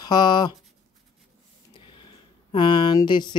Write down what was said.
And this